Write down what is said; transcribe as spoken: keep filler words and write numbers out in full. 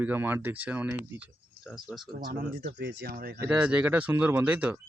বিঘা মাঠ দেখছেন, অনেক কিছু চাষবাস করছে। খুব আনন্দিত পেয়েছি আমরা এখানে এসে। এটা জায়গাটা সুন্দরবন, তাই তো?